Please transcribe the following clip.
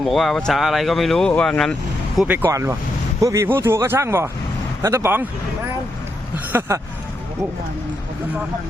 บอกว่าภาษาอะไรก็ไม่รู้ว่างั้นพูดไปก่อนบ่พูดผิดพูดถูกก็ช่างบ่ นั่นตะป๋อง